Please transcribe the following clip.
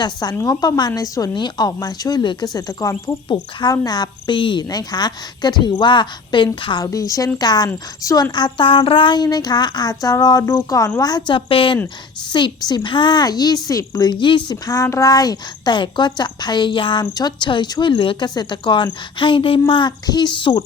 จัดสรรงบประมาณในส่วนนี้ออกมาช่วยเหลือเกษตรกรผู้ปลูกข้าวนาปีนะคะ ก็ถือว่าเป็นข่าวดีเช่นกัน ส่วนอัตราไร่นะคะ อาจจะรอดูก่อนว่าจะเป็น 10 15 20 หรือ 25 ไร่ แต่ก็จะพยายามชดเชยช่วยเหลือเกษตรกรให้ได้มากที่สุด